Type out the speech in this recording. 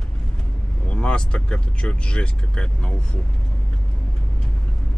У нас так это что-то жесть какая-то на Уфу.